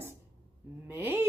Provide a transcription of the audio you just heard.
Maybe.